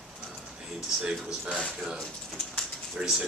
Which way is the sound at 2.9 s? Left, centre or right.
Centre.